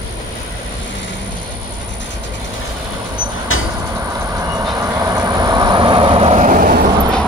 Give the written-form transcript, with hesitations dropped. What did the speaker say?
(no speech)